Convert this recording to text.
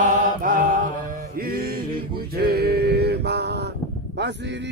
Baba iri kuchema pasiri.